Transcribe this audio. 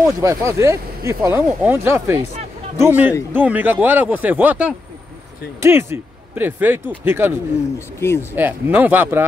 Onde vai fazer e falamos onde já fez. Domingo agora você vota? Sim. 15. Prefeito Ricardo Nunes, 15. É, não vá para